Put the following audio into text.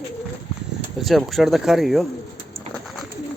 Arkadaşlar bu kuşlar da kar yiyor.